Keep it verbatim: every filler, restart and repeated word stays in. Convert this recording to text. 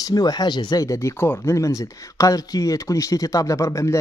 يسميوها حاجة زايدة ديكور للمنزل. قادر تكون شريتي طابله ب أربعة ملايين.